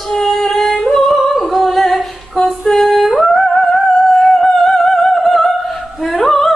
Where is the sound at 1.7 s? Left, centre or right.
Centre.